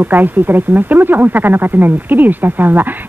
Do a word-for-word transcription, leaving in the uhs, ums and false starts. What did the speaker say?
介していただきまして、もちろん大阪の方なんですけど、吉田さんは。